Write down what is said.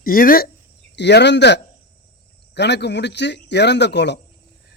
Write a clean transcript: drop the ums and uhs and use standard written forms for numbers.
இது இறந்த கணக்கு முடித்து இறந்த கோலம்.